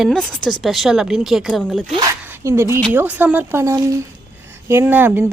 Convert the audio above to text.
என்ன sister special அப்படின்னு கேட்குறவங்களுக்கு இந்த வீடியோ சமர்ப்பணம். என்ன அப்படின்னு.